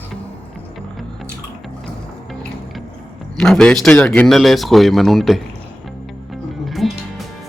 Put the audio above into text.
ఆ వేస్టేజ్ ఆ గిన్నెలు వేసుకో ఏమైనా ఉంటే.